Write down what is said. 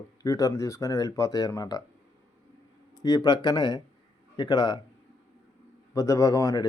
U turn తీసుకొని వెళ్ళిపోతాయి అన్నమాట. ఈ ప్రక్కనే ఇక్కడ బుద్ధ భగవానుడి.